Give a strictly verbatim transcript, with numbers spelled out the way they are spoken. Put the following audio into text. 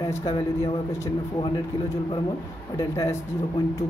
H का value दिया हुआ है क्वेश्चन में four hundred kilo joule per mole और delta S zero point two.